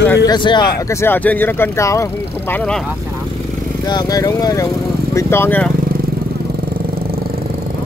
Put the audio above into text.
Cái xe ở trên kia nó cân cao không bán được nó. Xe ngay đống bình to nghe.